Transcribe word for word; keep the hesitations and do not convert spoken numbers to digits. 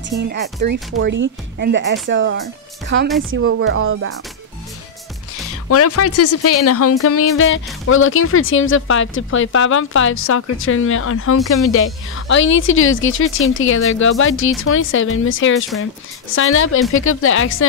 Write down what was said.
At three forty in the S L R. Come and see what we're all about. Want to participate in a homecoming event? We're looking for teams of five to play five on five soccer tournament on homecoming day. All you need to do is get your team together, go by G twenty-seven, Miss Harris room, sign up and pick up the accident.